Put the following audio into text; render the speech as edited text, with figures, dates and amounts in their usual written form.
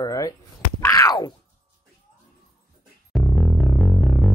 Alright. Ow!